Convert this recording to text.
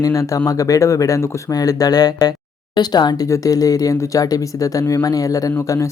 ನಿನ್ನಂತಹ ಮಗ ಬೇಡವೇ ಬೇಡ ಎಂದು ಕುಸುಮ ಹೇಳಿದ್ದಾಳೆ. ಶ್ರೇಷ್ಠ ಆಂಟಿ ಜೊತೆಯಲ್ಲೇ ಇರಿ ಎಂದು ಚಾಟಿ ಬೀಸಿದ ತನ್ವಿ ಮನೆ ಎಲ್ಲರನ್ನೂ ಕನ್ವಿನ್ಸ್.